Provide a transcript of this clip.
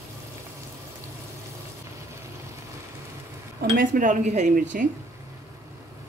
और मैं इसमें डालूँगी हरी मिर्चें।